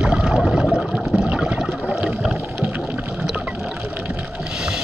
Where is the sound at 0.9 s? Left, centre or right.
Centre.